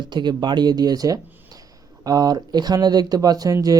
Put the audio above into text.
থেকে বাড়িয়ে দিয়েছে। আর এখানে দেখতে পাচ্ছেন যে।